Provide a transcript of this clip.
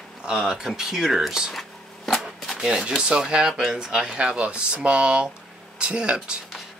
Computers. And it just so happens I have a small tipped